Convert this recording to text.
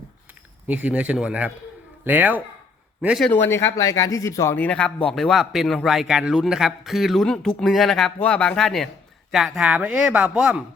นี่คือเนื้อชนวนนะครับ แล้ว เนื้อชนวนนี่ครับรายการที่ 12 นี้นะครับ บอกเลยว่าเป็นรายการลุ้นนะครับ คือลุ้นทุกเนื้อนะครับ เพราะว่าบางท่านเนี่ยจะถามว่าเอ๊ะบ่าวป้อม